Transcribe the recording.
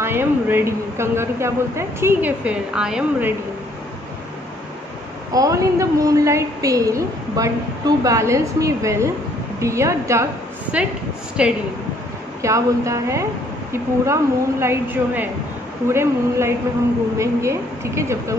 I am ready. Kangaroo क्या बोलता है? ठीक है फिर, I am ready. All in the moonlight pale, but to balance me well, dear duck sit steady. क्या बोलता है कि पूरा मूनलाइट जो है, पूरे मूनलाइट में हम घूमेंगे, ठीक है, जब तक।